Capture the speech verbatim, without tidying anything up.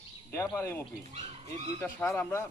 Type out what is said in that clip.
ড্যাপ আর MOP, এই দুইটা সার আমরা।